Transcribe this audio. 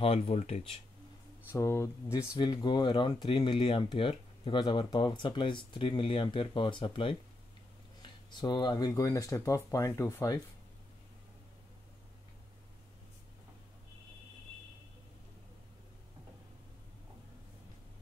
Hall voltage. So this will go around 3 milliampere because our power supply is 3 milliampere power supply. So I will go in a step of 0.25.